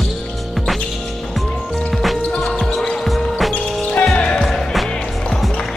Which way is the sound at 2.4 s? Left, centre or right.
Centre.